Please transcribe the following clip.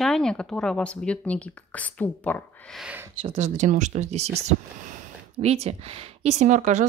Которое вас ведет в некий ступор. Сейчас даже дотяну, что здесь есть. Видите? И семерка.